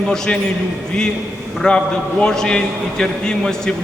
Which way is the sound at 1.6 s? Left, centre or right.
Centre.